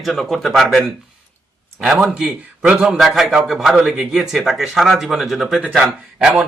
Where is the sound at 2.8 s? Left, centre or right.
Centre.